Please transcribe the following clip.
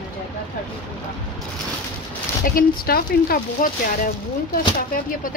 जाएगा 32 का। लेकिन स्टफ़ इनका बहुत प्यारा है, वूल का स्टफ़ है। अब ये पता।